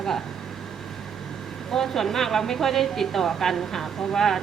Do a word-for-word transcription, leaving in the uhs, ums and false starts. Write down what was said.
ก็ ก็ส่วนมากเราไม่ค่อยได้ติดต่อกันค่ะ เพราะว่า